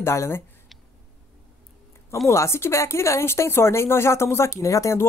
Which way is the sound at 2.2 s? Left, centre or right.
Left.